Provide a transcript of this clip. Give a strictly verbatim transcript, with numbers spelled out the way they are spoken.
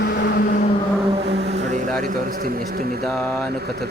ನೋಡಿ, ಲಾರಿ ತೋರಿಸ್ತೀನಿ ಎಷ್ಟು ನಿಧಾನಕ್ಕೆ.